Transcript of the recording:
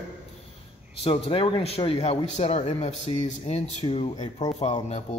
So today we're going to show you how we set our MFCs into a profile nipple.